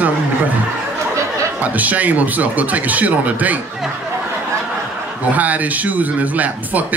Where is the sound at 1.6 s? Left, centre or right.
Right.